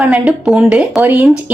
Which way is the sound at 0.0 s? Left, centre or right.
Centre.